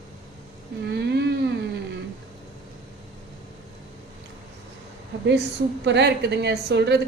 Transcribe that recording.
அப்படியே சூப்பராக இருக்குதுங்க. சொல்கிறதுக்கு.